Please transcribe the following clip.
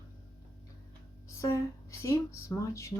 Все, всім смачно!